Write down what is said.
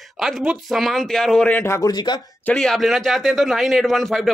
अद्भुत सामान तैयार हो रहे हैं ठाकुर जी का। चलिए, आप लेना चाहते हैं तो 9815।